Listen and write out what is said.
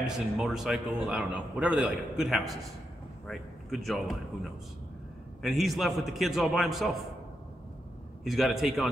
And motorcycles, I don't know, whatever they like. Good houses, right? Good jawline, who knows? And he's left with the kids all by himself. He's got to take on